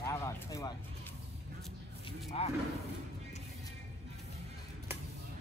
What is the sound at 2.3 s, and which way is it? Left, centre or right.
Speech, left.